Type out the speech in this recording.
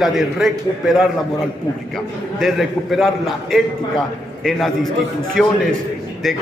De recuperar la moral pública, de recuperar la ética en las instituciones de